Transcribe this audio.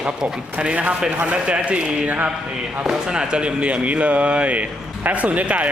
ครับผมคันนี้นะครับเป็น Honda Jazz GE นะครับนี่ครับลักษณะจะเหลี่ยมๆอย่างนี้เลยแพ็คสุญญากาศ